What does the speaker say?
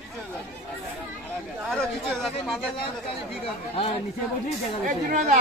হ্যাঁ, নিচে বসেই দেখা যাচ্ছে।